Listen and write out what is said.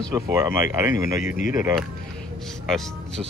Before. I'm like, I didn't even know you needed a to.